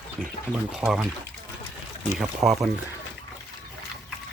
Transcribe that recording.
นี่เบิ่งพอมัน นี่ครับพอเพิ่น